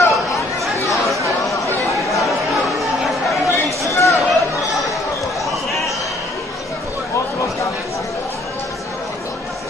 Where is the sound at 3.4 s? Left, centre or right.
Left.